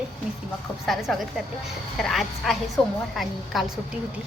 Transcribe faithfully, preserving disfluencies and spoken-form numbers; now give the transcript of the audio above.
मी सीमा खूप सारं स्वागत करते. तर आज आहे सोमवार आणि काल सुट्टी होती.